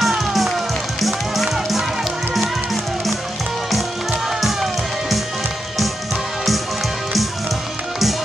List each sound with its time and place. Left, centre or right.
0.0 s music: centre
4.4 s music: centre